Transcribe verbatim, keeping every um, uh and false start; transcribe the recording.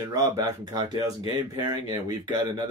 And Rob back from Cocktails and Game Pairing, and we've got another.